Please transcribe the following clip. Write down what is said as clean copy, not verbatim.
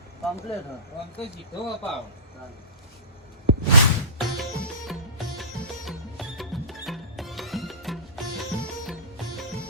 Complete. આમ તો સીધો અપાવ.